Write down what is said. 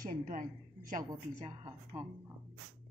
线段效果比较好，哈。好。